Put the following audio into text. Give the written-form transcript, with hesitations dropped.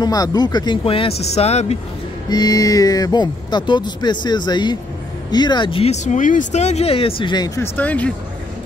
No Maduca, quem conhece sabe. E, bom, tá todos os PCs aí, iradíssimo. E o stand é esse, gente. O stand